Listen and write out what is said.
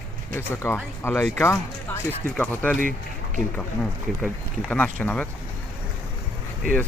Jest taka alejka, jest kilka hoteli, kilkanaście nawet. I jest.